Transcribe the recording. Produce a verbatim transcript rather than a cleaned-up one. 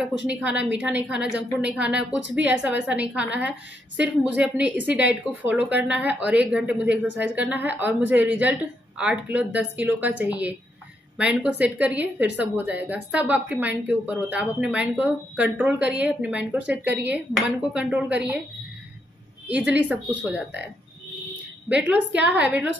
कुछ नहीं खाना, मीठा नहीं खाना, जंक फूड नहीं खाना है, कुछ भी ऐसा वैसा नहीं खाना है। सिर्फ मुझे अपने इसी डाइट को फॉलो करना है और एक घंटे मुझे एक्सरसाइज करना है और मुझे रिजल्ट आठ किलो दस किलो का चाहिए। माइंड को सेट करिए, फिर सब हो जाएगा। सब आपके माइंड के ऊपर होता है। आप अपने माइंड को कंट्रोल करिए, अपने माइंड को सेट करिए, मन को कंट्रोल करिए, ईजिली सब कुछ हो जाता है। वेट लॉस क्या है? Weight loss.